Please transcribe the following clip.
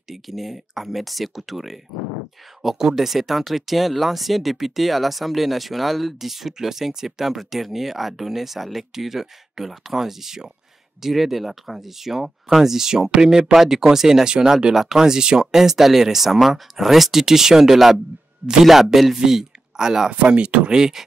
De Guinée, Ahmed Sékou Touré. Au cours de cet entretien, l'ancien député à l'Assemblée nationale dissoute le 5 septembre dernier a donné sa lecture de la transition. Durée de la transition, premier pas du Conseil national de la transition installé récemment, restitution de la Villa Bellevue à la famille Touré.